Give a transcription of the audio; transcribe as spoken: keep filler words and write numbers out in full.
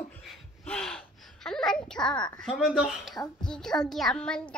한 번 더. 한 번 더. 저기 저기 한 번 더.